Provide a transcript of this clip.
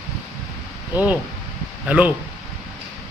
O hello.